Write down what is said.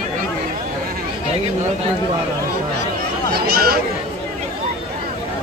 कई मिनट नजर आ रहा है।